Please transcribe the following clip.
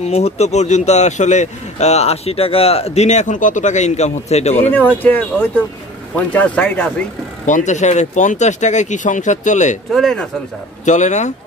মুহূর্ত পর্যন্ত আসলে 80 টাকা দিনে এখন কত টাকা ইনকাম হচ্ছে এটা বলেন? দিনে হচ্ছে হয়তো 50, 60, 80। 50 টাকায় কি সংসার চলে? চলে না সংসার। চলে না?